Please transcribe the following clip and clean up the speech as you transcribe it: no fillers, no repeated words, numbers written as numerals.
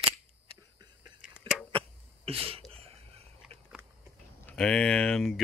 And